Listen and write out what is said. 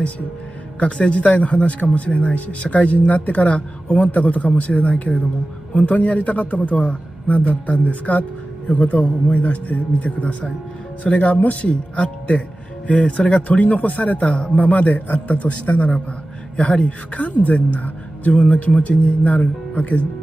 し、学生時代の話かもしれないし、社会人になってから思ったことかもしれないけれども、本当にやりたかったことは何だったんですかということを思い出してみてください。それがもしあって、それが取り残されたままであったとしたならば、やはり不完全な自分の気持ちになるわけ。